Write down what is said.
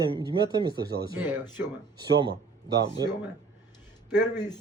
Дев'яте місце взяли сьогодні? Ні, сьоме. Сьома. Да. Сьоме. Перший.